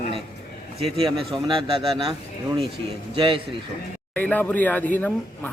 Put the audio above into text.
જેથી અમે સોમનાથ દાદાના ઋણી છીએ. જય શ્રી સોમનાથ. మైలాపురి ఆధీనం.